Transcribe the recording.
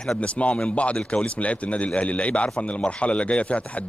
إحنا بنسمعه من بعض الكواليس من لعيبة النادي الأهلي. اللعيبة عارفه ان المرحلة اللي جاية فيها تحديات.